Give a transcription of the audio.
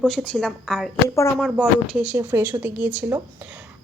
বসেছিলাম। আর এরপর আমার বর উঠে এসে ফ্রেশ হতে গিয়েছিল।